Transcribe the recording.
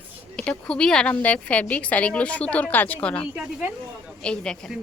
এটা খুবই আরামদায়ক ফ্যাব্রিক্স, আর এগুলো সুতোর কাজ করা। এই দেখেন।